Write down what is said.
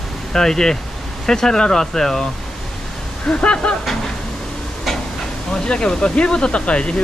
자, 이제 세차를 하러 왔어요. 한번 시작해볼까? 휠부터 닦아야지.